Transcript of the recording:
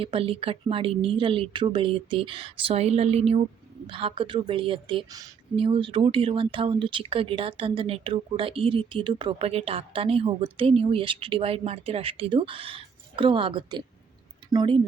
ಶೇಪಲ್ಲಿ ಕಟ್ ಮಾಡಿ ನೀರಲ್ಲಿ ಇಟ್ಟರೂ ಬೆಳೆಯುತ್ತೆ, ಸಾಯಿಲಲ್ಲಿ ನೀವು ಹಾಕಿದ್ರೂ ಬೆಳೆಯುತ್ತೆ. ನೀವು ರೂಟ್ ಇರುವಂಥ ಒಂದು ಚಿಕ್ಕ ಗಿಡ ತಂದು ನೆಟ್ಟರೂ ಕೂಡ ಈ ರೀತಿ ಇದು ಪ್ರೊಪಗೇಟ್ ಆಗ್ತಾನೆ ಹೋಗುತ್ತೆ. ನೀವು ಎಷ್ಟು ಡಿವೈಡ್ ಮಾಡ್ತೀರ ಅಷ್ಟಿದು ಗ್ರೋ ಆಗುತ್ತೆ ನೋಡಿ.